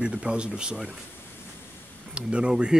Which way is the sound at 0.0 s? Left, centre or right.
Centre.